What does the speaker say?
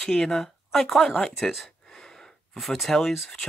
I quite liked it. The Fratellis,